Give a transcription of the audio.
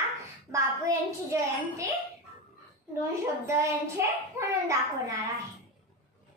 बापू यांची जयंती दोन शब्द यांचे म्हणून दाखवणार आहे.